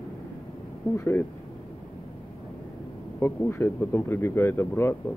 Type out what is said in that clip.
Кушает. Покушает, потом прибегает обратно.